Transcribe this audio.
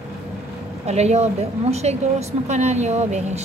حالا یا به اون شکل درست می‌کنن یا به این.